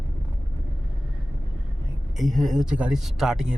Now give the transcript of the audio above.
এই হচ্ছে গাড়ির স্টার্টিংয়ের।